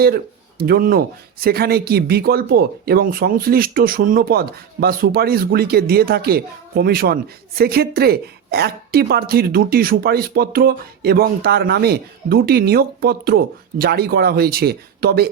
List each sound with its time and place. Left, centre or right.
0.6 s speech: right